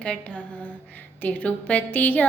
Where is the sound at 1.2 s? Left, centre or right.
Left.